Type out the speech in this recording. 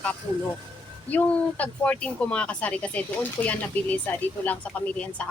Kapuno. Yung tag 14 ko mga kasari kasi doon ko yan nabili sa dito lang sa pamilihan sa